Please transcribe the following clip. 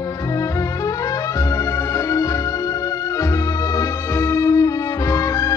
(no speech)